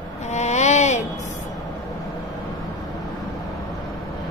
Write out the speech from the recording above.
X.